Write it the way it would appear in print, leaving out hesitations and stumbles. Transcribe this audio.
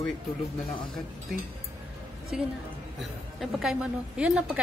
Uwi, tulog na lang agad, te. Sige na. Ay, pagkain mo ano? Yan lang pagkain.